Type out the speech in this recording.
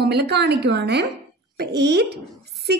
കാണിക്കുവാണേ. അപ്പം 8 6.